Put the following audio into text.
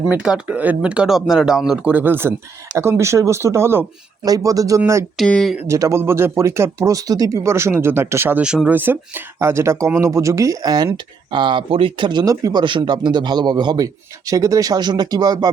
Admit কার্ডও আপনারা download করে ফেলছেন। এখন বিষয়বস্তুটা হলো, এই পদের জন্য একটি যেটা বলবো যে পরীক্ষার প্রস্তুতি প্রিপারেশনের জন্য একটা সাজেশন রয়েছে, যেটা কমন উপযোগী অ্যান্ড পরীক্ষার জন্য প্রিপারেশনটা আপনাদের ভালোভাবে হবে। সেক্ষেত্রে এই সাজেশনটা কীভাবে পাবেন?